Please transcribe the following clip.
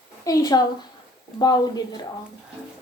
İnşallah bal gelir abi.